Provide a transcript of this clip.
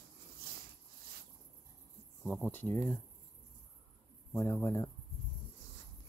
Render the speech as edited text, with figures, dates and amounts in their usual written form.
On va continuer. Voilà, voilà.